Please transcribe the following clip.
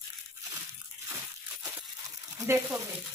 Deixa eu ver.